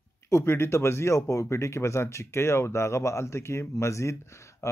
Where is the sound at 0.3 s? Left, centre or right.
Left.